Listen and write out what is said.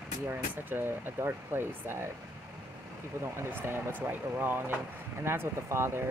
We are in such a dark place that people don't understand what's right or wrong. And that's what the Father